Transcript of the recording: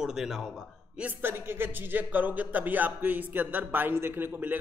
देना होगा। इस तरीके के चीजें करोगे तभी आपको इसके अंदर बाइंग देखने को मिलेगा।